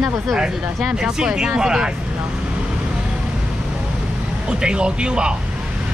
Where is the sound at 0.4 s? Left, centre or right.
Centre.